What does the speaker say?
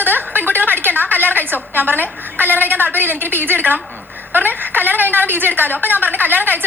പെൺകുട്ടികൾ പഠിക്കണ്ട, കല്യാണം കഴിച്ചോ. ഞാൻ പറഞ്ഞു കല്യാണം കഴിക്കാൻ താല്പര്യമില്ല, എനിക്ക് PG എടുക്കണം. പറഞ്ഞു കല്യാണം കഴിഞ്ഞാണ് PG എടുക്കാലോ. അപ്പൊ ഞാൻ പറഞ്ഞു കല്യാണം കഴിച്ച.